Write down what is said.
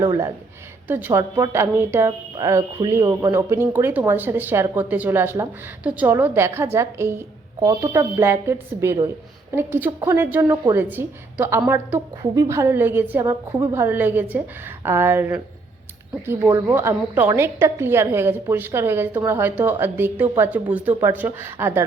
লাগে। তো ঝটপট আমি এটা খুলেও মানে ওপেনিং করেই তোমাদের সাথে শেয়ার করতে চলে আসলাম। তো চলো দেখা যাক এই কতটা ব্ল্যাকহেডস বেরোয়। মানে কিছুক্ষণের জন্য করেছি, তো আমার তো খুবই ভালো লেগেছে, আমার খুবই ভালো লেগেছে। আর কি বলবো, আর মুখটা অনেকটা ক্লিয়ার হয়ে গেছে, পরিষ্কার হয়ে গেছে। তোমরা হয়তো দেখতেও পাচ্ছ, বুঝতেও পারছো। আর।